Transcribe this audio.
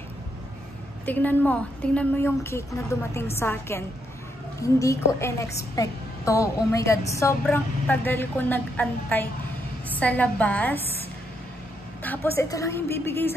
Tignan mo yung cake na dumating sa akin. Hindi ko in-expect to. Oh my God, sobrang tagal ko nag-antay sa labas. Tapos ito lang yung bibigay.